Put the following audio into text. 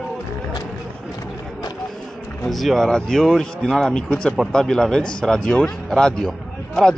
Bună ziua, radiouri din alea micuțe portabile aveți? Radiouri? Radio. Radio.